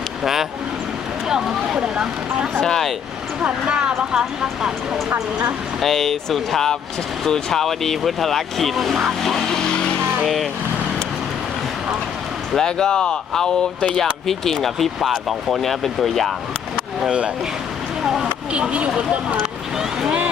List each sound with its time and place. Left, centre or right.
1.3 s speech: centre
2.6 s speech: centre
3.4 s speech: centre
5.8 s speech: centre
10.2 s speech: centre
12.5 s speech: centre
16.7 s a sound: centre
18.0 s speech: centre
18.5 s speech: right